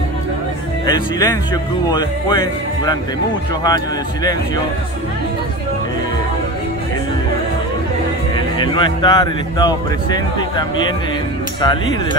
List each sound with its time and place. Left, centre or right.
0.8 s speech: centre
8.5 s speech: centre